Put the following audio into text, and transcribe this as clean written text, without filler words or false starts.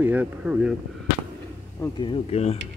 Hurry up, hurry up. Okay, okay.